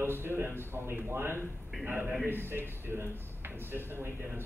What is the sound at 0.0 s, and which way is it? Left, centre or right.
A man's voice, right.